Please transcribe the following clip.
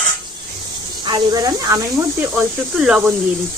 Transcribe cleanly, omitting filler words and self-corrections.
আর এবার আমি আমের মধ্যে অল্প একটু লবণ দিয়ে দিচ্ছি।